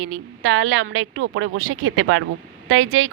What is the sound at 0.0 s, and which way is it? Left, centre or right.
Speech, right.